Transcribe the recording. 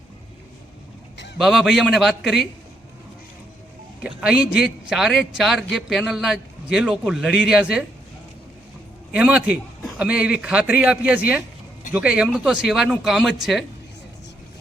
બાબાભાઈએ મને વાત કરી કે અહીં જે ચારે ચાર જે પેનલના જે લોકો લડી રહ્યા છે, એમાંથી અમે એવી ખાતરી આપીએ છીએ, જોકે એમનું તો સેવાનું કામ જ છે.